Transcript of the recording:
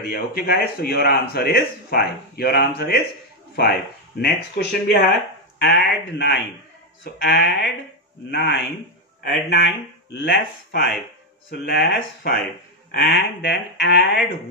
दिया। Okay guys, so your answer is 5. Your answer is 5. Next question we have add 9. So add 9, add 9 less 5. So less 5 and then add.